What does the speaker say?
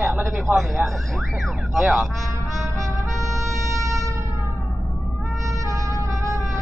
เนี่ยมันจะมีความอย่างเงี้ย นี่เหรอ?